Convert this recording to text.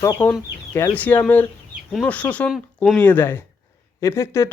তখন ক্যালসিয়ামের পুনঃশোষণ কমিয়ে দেয়। এফেক্টেড।